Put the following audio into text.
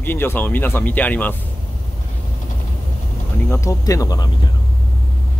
近所さんも皆さん見てあります。何が通ってんのかなみたいな。